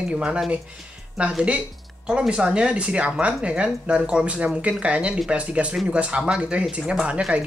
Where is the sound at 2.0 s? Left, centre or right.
Centre.